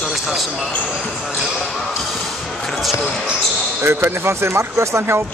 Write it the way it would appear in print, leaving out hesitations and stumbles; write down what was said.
Þar sem að það er kreditt skóli. Hvernig fannst þér markvarslan hjá